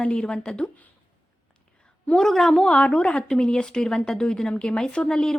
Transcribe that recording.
ಇರುವಂಥದ್ದು. 3 ಗ್ರಾಮು 610 ಮಿಲಿಯಷ್ಟು ಇರುವಂಥದ್ದು. ಇದು ನಮಗೆ ಮೈಸೂರಿನಲ್ಲಿ.